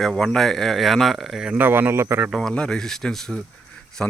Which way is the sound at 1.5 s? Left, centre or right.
Right.